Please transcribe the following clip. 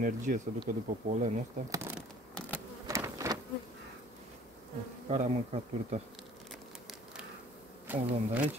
Energie să ducă după polenul ăsta. Care a mâncat turta? O luăm de aici.